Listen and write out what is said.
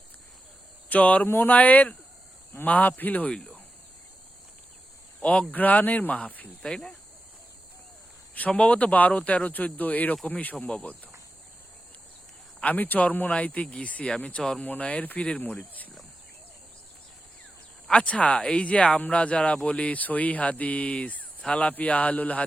চরমোনাইয়ের মাহফিল হইল, অঘ্রাণের মাহফিল, তাই না? সম্ভবত 12, 13, 14 এরকমই সম্ভবত। আমি চরমোনাইতে গেছি, আমি চরমোনাইয়ের পীরের মুরিদ ছিলাম। আচ্ছা, এই যে আমরা যারা বলি সহি হাদিস, সালাফি আহলুল।